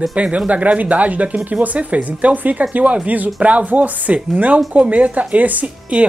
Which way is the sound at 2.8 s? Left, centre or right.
Right.